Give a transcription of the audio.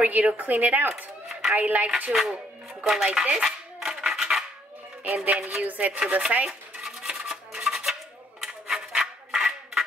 For you to clean it out. I like to go like this and then use it to the side.